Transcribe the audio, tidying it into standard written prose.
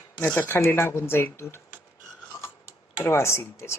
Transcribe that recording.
नाहीतर खाली लागून जाईल दूध, तर वास येईल त्याचा.